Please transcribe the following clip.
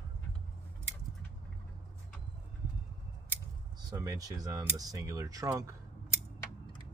Some inches on the singular trunk.